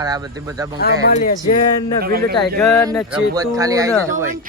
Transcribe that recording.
આ બધી બધા બંકા આમાં લેજેન્ડ ને વિલ ટાઈગર ને ચેતુ રમવું હોય તો ખાલી આવી ને જજો ભાઈ.